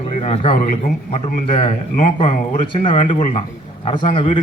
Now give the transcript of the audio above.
அக்கா அவர்களுக்கும் மற்றும் இந்த நோக்கம் ஒரு சின்ன வேண்டுகோள் தான். அரசாங்க வீடு.